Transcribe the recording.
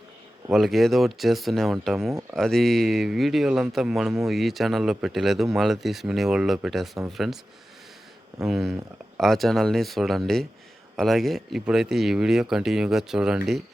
వాళ్ళకి ఏదో ఒకటి చేస్తూనే ఉంటాము. అది వీడియోలంతా మనము ఈ ఛానల్లో పెట్టలేదు, మాలతీస్ మినీ వరల్డ్లో పెట్టేస్తాం ఫ్రెండ్స్. ఆ ఛానల్ని చూడండి. అలాగే ఇప్పుడైతే ఈ వీడియో కంటిన్యూగా చూడండి.